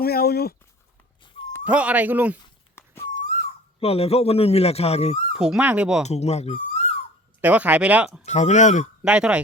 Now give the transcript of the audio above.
ไม่เอาอยู่ เพราะอะไรคุณลุง เพราะอะไรเพราะมันไม่มีราคาไง ถูกมากเลยบ่ ถูกมากเลย แต่ว่าขายไปแล้ว ขายไปแล้วเลย ได้เท่าไหร่?